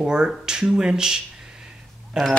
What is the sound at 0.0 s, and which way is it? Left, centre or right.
Speech, centre.